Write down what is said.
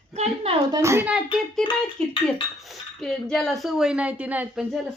काहीच नाही होत आणि ती नाही ते, ती नाहीच की ते. ते ज्याला सवय नाही ती नाहीत, पण ज्याला.